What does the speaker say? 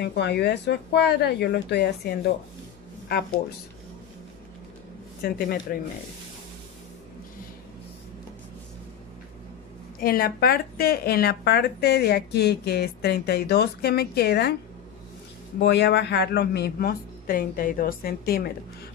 Con ayuda de su escuadra, yo lo estoy haciendo a pulso, centímetro y medio. En la parte de aquí, que es 32 que me quedan, voy a bajar los mismos 32 centímetros.